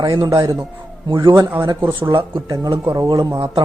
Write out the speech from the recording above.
പറയുന്നുണ്ടായിരുന്നു. മുഴുവൻ അവനെക്കുറിച്ചുള്ള കുറ്റങ്ങളും കുറവുകളും മാത്രം.